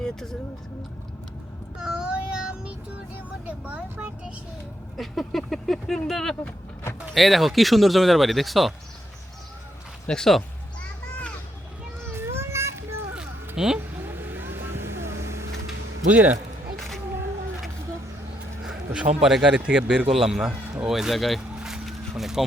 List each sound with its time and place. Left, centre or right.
0.0 s speech: centre
1.8 s child singing: centre
3.4 s a man's voice: centre
4.9 s speech: centre
10.1 s speech: centre
12.1 s children playing: right
13.7 s vehicle: right
16.0 s speech: right
16.7 s a sound: centre
18.9 s a man's voice: centre
21.5 s vehicle: centre